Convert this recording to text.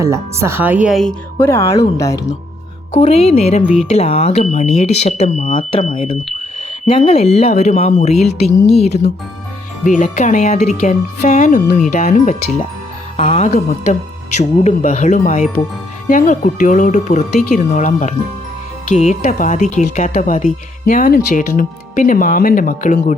അല്ല, സഹായിയായി ഒരാളും ഉണ്ടായിരുന്നു. കുറേ നേരം വീട്ടിലാകെ മണിയടി ശബ്ദം മാത്രമായിരുന്നു. ഞങ്ങളെല്ലാവരും ആ മുറിയിൽ തിങ്ങിയിരുന്നു. വിളക്കണയാതിരിക്കാൻ ഫാനൊന്നും ഇടാനും പറ്റില്ല. ആകെ മൊത്തം ചൂടും ബഹളുമായപ്പോൾ ഞങ്ങൾ കുട്ടികളോട് പുറത്തേക്കിരുന്നോളാൻ പറഞ്ഞു. കേട്ട പാതി കേൾക്കാത്ത പാതി ഞാനും ചേട്ടനും പിന്നെ മാമന്റെ മക്കളും കൂടി.